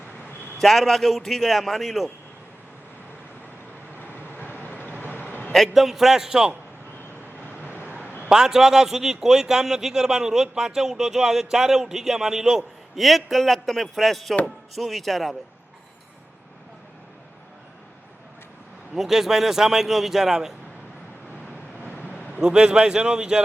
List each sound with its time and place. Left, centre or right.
0.6 s a man's voice: centre
4.3 s vehicle: left
5.6 s a man's voice: centre
7.6 s vehicle: right
8.3 s a man's voice: centre
18.9 s a man's voice: centre
22.0 s vehicle: right
22.4 s a man's voice: centre